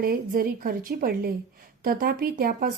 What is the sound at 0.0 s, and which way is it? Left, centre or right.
A woman's voice, right.